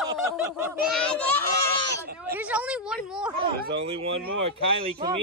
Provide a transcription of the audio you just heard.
There's only one more. There's only one more. Kylie, come here.